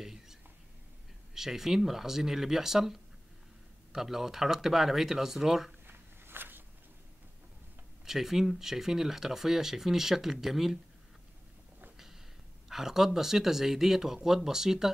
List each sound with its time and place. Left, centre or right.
0.0 s whispering: centre
1.3 s speech: centre
5.9 s a sound: right
8.0 s speech: centre
12.6 s speech: centre